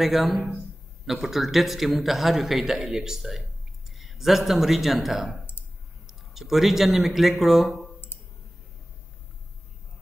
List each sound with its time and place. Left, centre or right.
0.0 s a man's voice: centre